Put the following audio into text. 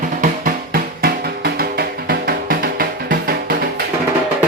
(no speech)